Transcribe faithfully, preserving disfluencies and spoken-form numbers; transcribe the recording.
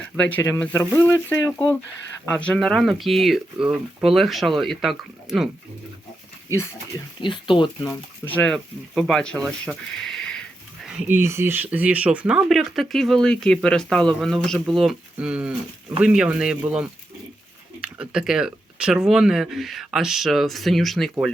Ввечері ми зробили цей укол, а вже на ранок їй е, полегшало і так, ну, іс- істотно. Вже побачила, що і зійш- зійшов набряк такий великий, перестало, воно вже було, м, вим'я в неї було таке червоне, аж в синюшний колір.